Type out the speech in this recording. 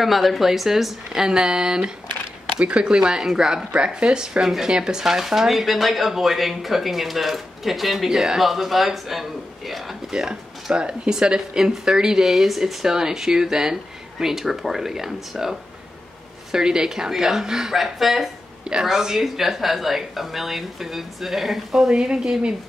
From other places, and then we quickly went and grabbed breakfast from Campus Hi-Fi. We've been like avoiding cooking in the kitchen because of all the bugs, and yeah. Yeah, but he said if in 30 days it's still an issue, then we need to report it again. So 30-day countdown. We got breakfast. Yes. Pierogies just has like a million foods there. Oh, they even gave me